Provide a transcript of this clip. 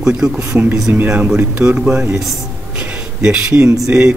Ryo gufumbiza imirambo ritorwa yashinze.